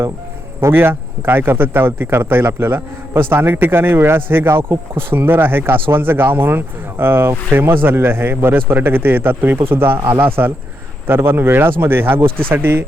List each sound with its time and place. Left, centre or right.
0.7 s speech: right